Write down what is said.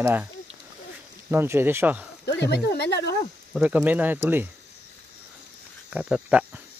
Nè non chuyện thế sao? Tôi liền mấy tôi mấy đâu không? Tôi có mấy này tôi li. Cá tạt tạ.